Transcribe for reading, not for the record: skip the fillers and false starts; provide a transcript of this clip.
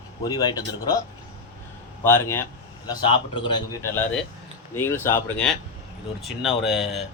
பொரி வாங்கிட்டு வந்திருக்கிறோம். பாருங்கள், எல்லாம் சாப்பிட்ருக்குறோம் எங்கள் வீட்டில் எல்லோரும். நீங்களும் சாப்பிடுங்க. இது ஒரு சின்ன ஒரு.